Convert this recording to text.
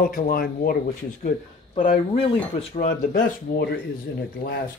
Alkaline water, which is good. But I really prescribe the best water is in a glass.